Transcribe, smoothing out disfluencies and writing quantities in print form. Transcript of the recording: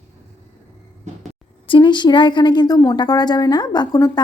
চিনির শিরা এখানে কিন্তু মোটা করা যাবে না বা কোনো।